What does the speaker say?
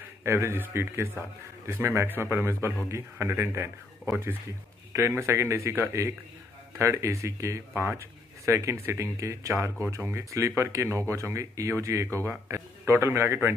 Average speed के साथ, जिसमें मैक्सिमम परमिसेबल होगी 110। और जिसकी ट्रेन में सेकंड एसी का एक, थर्ड एसी के 5, सेकंड सिटिंग के 4 कोच होंगे, स्लीपर के 9 कोच होंगे, EOG एक होगा। टोटल मिला के।